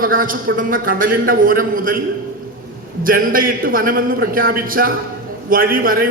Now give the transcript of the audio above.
അവകാശപ്പെടുന്ന കടലിന്റെ ഓരം മുതൽ ജണ്ടയിട്ട് വനമെന്ന് പ്രഖ്യാപിച്ച വഴി വരെ.